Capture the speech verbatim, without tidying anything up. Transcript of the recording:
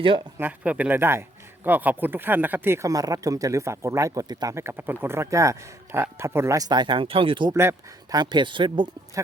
ยอะๆนะเพื่อเป็นรายได้ ก็ขอบคุณทุกท่านนะครับที่เข้ามารับชมจะหรือฝากกดไลค์กดติดตามให้กับพัดพลคนรักหญ้าพัดพลไลฟ์สไตล์ทางช่อง YouTube และทางเพจ Facebook. ถ้า